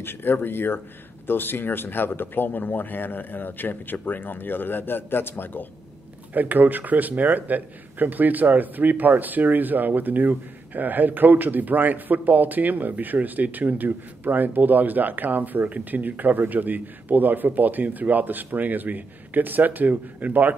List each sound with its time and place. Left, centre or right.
0.0 s speech: left
6.3 s a man's voice: right